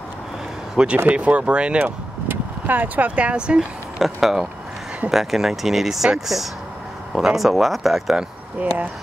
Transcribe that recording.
What'd you pay for it brand new? 12,000. Oh, back in 1986. Expensive. Well, that was a lot back then. Yeah.